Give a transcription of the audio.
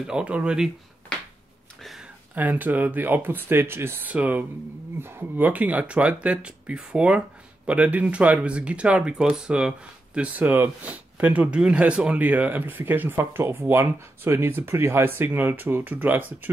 Out already, and the output stage is working. I tried that before, but I didn't try it with the guitar because this Pentodyn has only an amplification factor of 1, so it needs a pretty high signal to drive the